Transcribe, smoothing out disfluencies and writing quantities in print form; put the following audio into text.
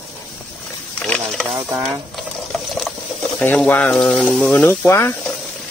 Ủa làm sao ta? Hay hôm qua mưa nước quá.